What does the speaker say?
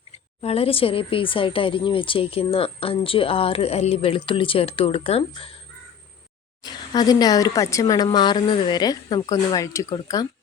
വളരെ ചെറിയ പീസായിട്ട് അരിഞ്ഞു വെച്ചേക്കുന്ന 5-6 അല്ലി വെളുത്തുള്ളി ചേർത്ത് കൊടുക്കാം. അതിന്റെ ആ ഒരു പച്ചമണം മാറുന്നത് വരെ നമുക്കൊന്ന് വഴറ്റി കൊടുക്കാം.